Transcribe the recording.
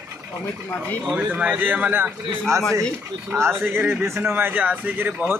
ଅମିତ ମାଝୀ। ଅମିତ ମାଝୀ, ଏମାନେ ଆସିକିରି, ବିଷ୍ଣୁ ମାଝୀ ଆସିକିରି ବହୁତ।